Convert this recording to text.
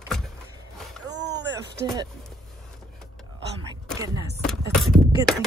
Lift it. Oh my goodness. It's a good thing.